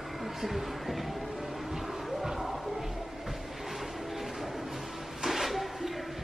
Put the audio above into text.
Looks like.